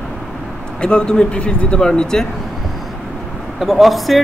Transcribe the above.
এভাবে তুমি প্রিফিক্স দিতে পারো নিচে। তারপর অফসেট।